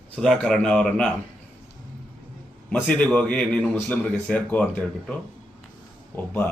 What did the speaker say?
ಸುಧಾಕರಣ್ಣ ಅವರನ್ನು ಮಸೀದಿಗೆ ಹೋಗಿ ನೀನು ಮುಸ್ಲಿಮರಿಗೆ ಸೇರ್ಕೋ ಅಂತ ಹೇಳ್ಬಿಟ್ಟು ಒಬ್ಬ.